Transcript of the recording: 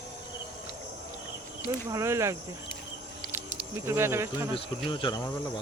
বেশ ভালোই লাগছে বিকেলবেলাটা, বেশ তুমি বিস্কুট নিয়েছো আর আমার বেলা।